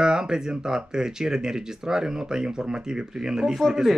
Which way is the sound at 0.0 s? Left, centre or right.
Centre.